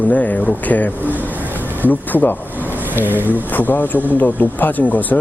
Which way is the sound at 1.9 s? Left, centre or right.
Left.